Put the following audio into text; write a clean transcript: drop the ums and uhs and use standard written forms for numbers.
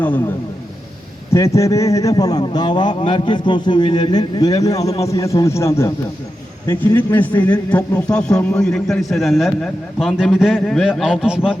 Alındı. TTB'ye hedef alan dava Merkez Konsey üyelerinin görevden alınmasıyla sonuçlandı. Hekimlik mesleğinin toplumsal sorumluluğu yürekten hissedenler pandemide ve 6 Şubat.